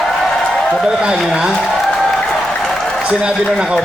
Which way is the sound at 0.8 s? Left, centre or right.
Centre.